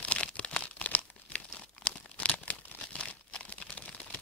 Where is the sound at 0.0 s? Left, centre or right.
Left.